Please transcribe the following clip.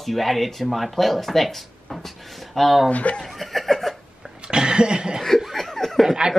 You added it to my playlist. Thanks. I